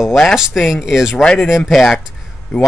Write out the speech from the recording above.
The last thing is right at impact, we